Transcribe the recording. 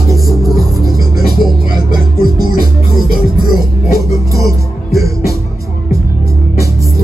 Этот альбом моя дань культуре. Круто, бро, обе тут, yeah.